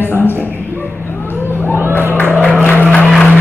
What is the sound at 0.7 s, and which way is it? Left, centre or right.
Bow-wow, left.